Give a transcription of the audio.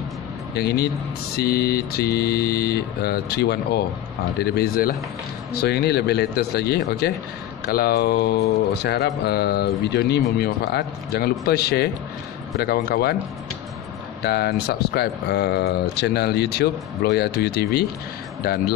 Yang ini C3 310. Dia ada beza lah. So yang ini lebih latest lagi. Okey. Kalau saya harap video ni memberi manfaat. Jangan lupa share kepada kawan-kawan dan subscribe channel YouTube Bloya 2 TV dan.